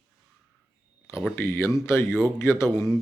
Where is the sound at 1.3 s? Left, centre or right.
Left.